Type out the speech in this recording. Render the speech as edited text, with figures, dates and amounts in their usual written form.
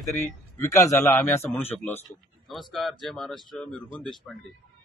काहीतरी विकास झाला आम्ही असं म्हणू शकलो असतो. नमस्कार, जय महाराष्ट्र. मी रोहन देशपांडे.